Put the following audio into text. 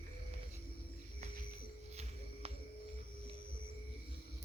(no speech)